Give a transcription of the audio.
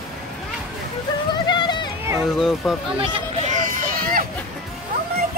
Look at it! Oh, those little puppies. Oh my god. Oh my